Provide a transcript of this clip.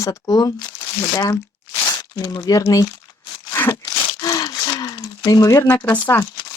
Садку буде неймовірна краса.